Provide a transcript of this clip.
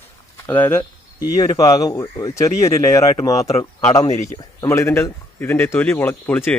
അതായത് ഈ ഒരു ഭാഗം ചെറിയൊരു ലെയറായിട്ട് മാത്രം അടർന്നിരിക്കും. നമ്മൾ ഇതിൻ്റെ തൊലി പൊളിച്ച്.